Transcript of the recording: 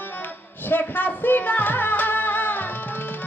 Sheikh Hasina.